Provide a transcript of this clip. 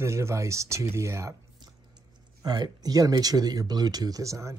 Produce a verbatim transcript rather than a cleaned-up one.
The device to the app. All right, you gotta make sure that your Bluetooth is on.